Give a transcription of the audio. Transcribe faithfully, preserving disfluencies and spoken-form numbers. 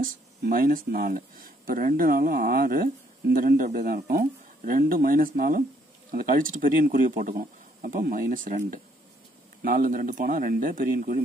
Minus நாலு. இப்போ ரெண்டு நாலும் ஆறு, இந்த ரெண்டு அப்படியே தான் இருக்கும். ரெண்டு மைனஸ் நாலு அந்த கழிச்சிட்டு பெரிய எண் குறியை போட்டுக்கணும். அப்போ மைனஸ் ரெண்டு, நாலுலேருந்து ரெண்டு போனால் ரெண்டு, பெரிய எண் குறி.